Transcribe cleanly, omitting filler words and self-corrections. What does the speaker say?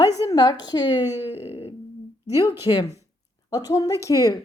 Heisenberg diyor ki atomdaki